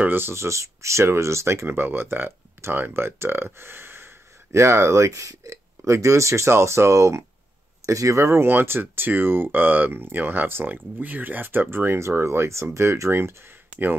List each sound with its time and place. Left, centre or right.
0.0 s speech: right